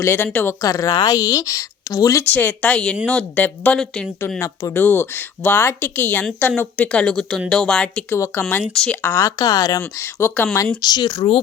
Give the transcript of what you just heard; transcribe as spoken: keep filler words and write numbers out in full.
లేదంటే ఒక రాయి ఉలి చేత ఎన్నో దెబ్బలు తింటున్నప్పుడు వాటికి ఎంత నొప్పి కలుగుతుందో, వాటికి ఒక మంచి ఆకారం, ఒక మంచి రూపం.